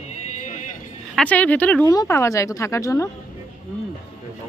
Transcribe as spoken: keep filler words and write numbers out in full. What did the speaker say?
আচ্ছা, এর ভেতরে রুমও পাওয়া যায় তো থাকার জন্য?